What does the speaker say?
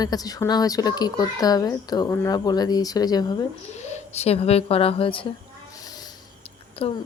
কাছে শোনা হয়েছিল কী করতে হবে, তো ওনারা বলে দিয়েছিল যেভাবে সেভাবেই করা হয়েছে। তো।